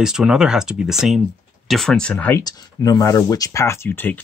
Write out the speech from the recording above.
To another has to be the same difference in height, no matter which path you take.